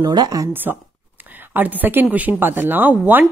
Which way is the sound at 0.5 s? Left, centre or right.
Right.